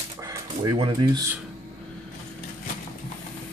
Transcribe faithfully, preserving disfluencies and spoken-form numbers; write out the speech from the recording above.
weigh one of these.